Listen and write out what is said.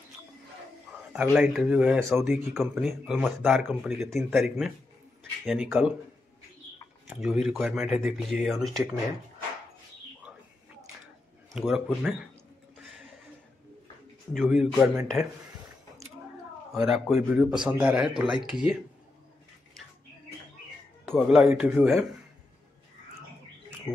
अगला इंटरव्यू है सऊदी की कंपनी अलमसदार कंपनी के 3 तारीख में, यानी कल। जो भी रिक्वायरमेंट है देख लीजिए, ये अनुस्टेट में है, गोरखपुर में। जो भी रिक्वायरमेंट है। अगर आपको ये वीडियो पसंद आ रहा है तो लाइक कीजिए। तो अगला इंटरव्यू है।